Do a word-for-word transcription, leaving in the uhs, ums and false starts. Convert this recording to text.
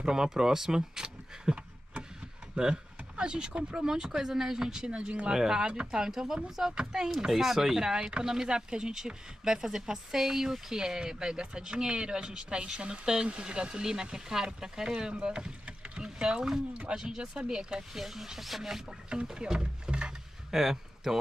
Pra uma próxima, né? A gente comprou um monte de coisa na Argentina de enlatado é. e tal. Então vamos usar o que tem, sabe? é Isso aí. Pra economizar, porque a gente vai fazer passeio, que é, vai gastar dinheiro, a gente tá enchendo o tanque de gasolina, que é caro pra caramba. Então a gente já sabia que aqui a gente ia comer um pouquinho pior. É, então.